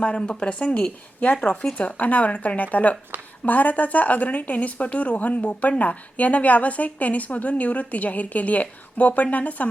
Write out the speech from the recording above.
समारंभप्रसंगी या ट्रॉफीचं अनावरण करण्यात आलं. भारताचा अग्रणी टेनिसपटू रोहन बोपण्णा यानं व्यावसायिक टेनिसमधून निवृत्ती जाहीर केली आहे. बोपण्णानं.